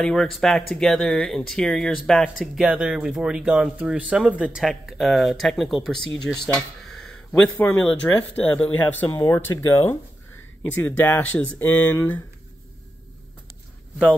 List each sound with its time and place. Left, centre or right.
0.0 s speech: centre
4.6 s speech: centre
6.9 s a sound: centre
7.5 s speech: left
7.8 s speech: centre
9.2 s speech: left